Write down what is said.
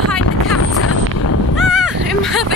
Behind the counter. In my